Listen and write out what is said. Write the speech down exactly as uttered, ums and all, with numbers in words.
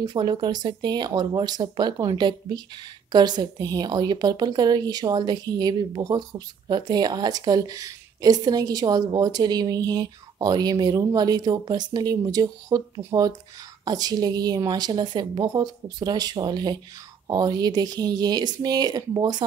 Follow कर सकते हैं और व्हाट्सएप पर कांटेक्ट भी कर सकते हैं। और ये पर्पल कलर की शॉल देखें, ये भी बहुत खूबसूरत है। आजकल इस तरह की शॉल्स बहुत चली हुई हैं और ये मैरून वाली तो पर्सनली मुझे ख़ुद बहुत अच्छी लगी है, माशाल्लाह से बहुत खूबसूरत शॉल है। और ये देखें, ये इसमें बहुत।